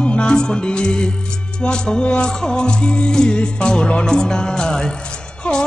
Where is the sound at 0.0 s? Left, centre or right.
Left.